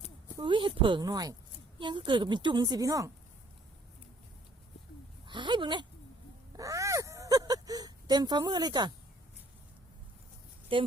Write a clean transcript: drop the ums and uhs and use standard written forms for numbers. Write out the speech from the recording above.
อุ้ยเห็ดเผิงหน่อย ยังก็เกิดกับเป็นจุ่มสิพี่น้อง หายเบิ่งเนี่ย เต็มฝ่ามือเลยจ้ะ เต็ม